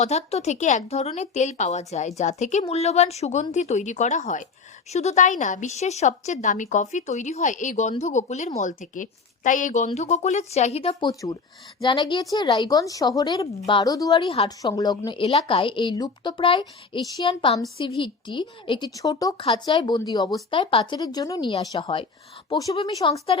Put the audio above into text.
পদার্থ থেকে এক ধরনের তেল পাওয়া যায়, যা থেকে মূল্যবান সুগন্ধি তৈরি করা হয়। শুধু তাই না, বিশ্বের সবচেয়ে দামি কফি তৈরি হয় এই গন্ধগোকুলের মল থেকে। তাই এই গন্ধগোকুলের চাহিদা প্রচুর। জানা গিয়েছে, রায়গঞ্জ শহরের বারোদুয়ারি হাট সংলগ্ন এলাকায় এই লুপ্তপ্রায় এশিয়ান পামসিভিটটি একটি ছোট খাঁচায় বন্দি অবস্থায় পাচারের জন্য নিয়ে আসা হয়। পশুপ্রেমী সংস্থার।